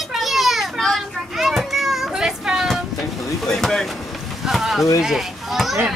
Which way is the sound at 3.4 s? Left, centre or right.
Centre.